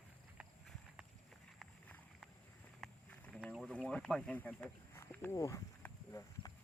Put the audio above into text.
โอ้